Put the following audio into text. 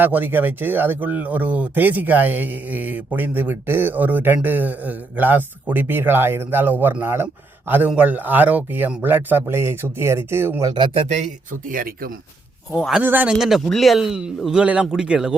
கொதிக்க வச்சு அதுக்குள் ஒரு தேசிக்காயை புளிந்து விட்டு ஒரு 2 கிளாஸ் குடிப்பீர்களாக இருந்தால் ஒவ்வொரு நாளும் அது உங்கள் ஆரோக்கியம், பிளட் சப்ளையை சுத்திகரித்து உங்கள் ரத்தத்தை சுத்திகரிக்கும். ஓ, அதுதான் எங்கண்ட புள்ளியல் இதுகளெல்லாம் குடிக்கிறதில்ல.